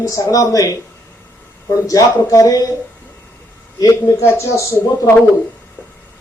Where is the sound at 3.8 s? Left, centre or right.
Left.